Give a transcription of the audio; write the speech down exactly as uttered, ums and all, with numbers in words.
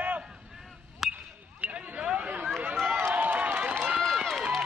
There you go.